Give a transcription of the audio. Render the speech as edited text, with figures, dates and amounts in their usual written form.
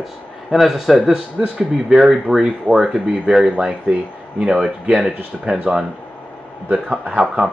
And as I said, this could be very brief or it could be very lengthy. You know, again, it just depends on how